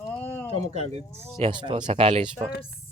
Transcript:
Kamo college? Yes po, sa college po.